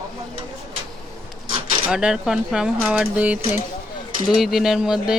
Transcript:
Order confirm হওয়ার 2 দিনের মধ্যে।